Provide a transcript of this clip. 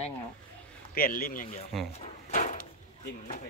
เปลี่ยนริมอย่างเดียว ริมมันไม่ค่อย